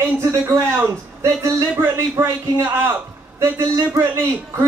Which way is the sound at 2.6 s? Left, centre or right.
Right.